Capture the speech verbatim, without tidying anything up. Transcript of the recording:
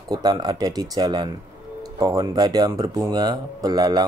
Ada di jalan. Pohon badam berbunga, belalang.